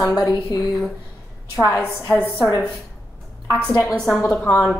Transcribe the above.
Somebody who has sort of accidentally stumbled upon